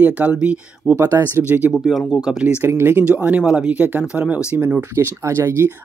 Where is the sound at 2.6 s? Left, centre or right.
Right.